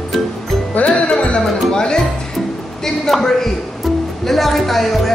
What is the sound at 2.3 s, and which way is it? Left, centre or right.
Music, centre.